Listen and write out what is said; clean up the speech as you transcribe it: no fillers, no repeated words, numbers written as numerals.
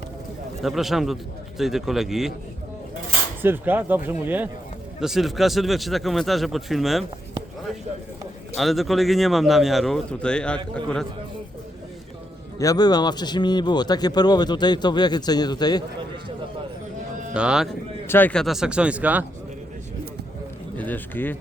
Zapraszam tutaj do kolegi. Sylwka, dobrze mówię? Do Sylwka. Sylwek czyta komentarze pod filmem. Ale do kolegi nie mam namiaru tutaj akurat. Ja byłam, a wcześniej mnie nie było. Takie perłowe tutaj, to w jakiej cenie tutaj? Tak. Czajka ta saksońska. Jedyszki.